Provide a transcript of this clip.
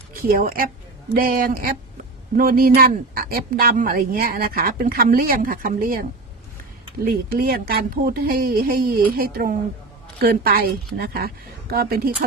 เขียวแอปแดงแอปโน่นนี่นั่นแอปดำอะไรเงี้ยนะคะ เป็นคำเลี่ยงค่ะคำเลี่ยง หลีกเลี่ยงการพูดให้ตรงเกินไปนะคะ ก็เป็นที่เข้า